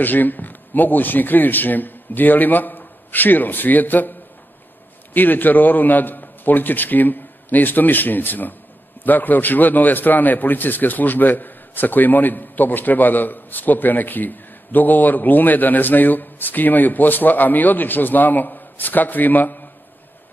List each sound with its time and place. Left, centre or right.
0.0 s speech: left
5.1 s a man's voice: left